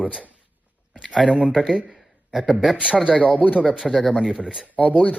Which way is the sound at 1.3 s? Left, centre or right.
Right.